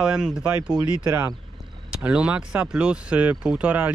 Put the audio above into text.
2,5 litra Lumaxa plus 1,5